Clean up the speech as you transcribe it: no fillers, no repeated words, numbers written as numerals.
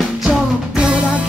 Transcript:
ちょっとだ。